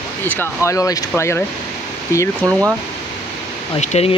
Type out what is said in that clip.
इसका ऑयल वाला स्टेबलाइजर है, तो ये भी खोलूँगा। और स्टीयरिंग।